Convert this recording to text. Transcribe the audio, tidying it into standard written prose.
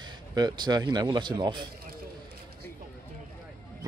But, you know, we'll let him off.